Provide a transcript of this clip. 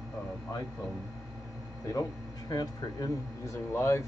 iPhone. They don't transfer in using live